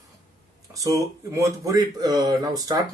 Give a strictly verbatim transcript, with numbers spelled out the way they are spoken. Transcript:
So ಮೂವತ್ತು ಪೂರಿ ಆ, ನಾವು ಸ್ಟಾರ್ಟ್.